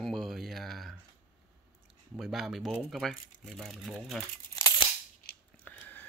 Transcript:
10, 13, 14 các bác, 13, 14 ha.